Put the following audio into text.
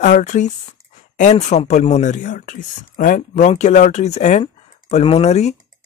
Arteries and from pulmonary arteries, right? Bronchial arteries and pulmonary.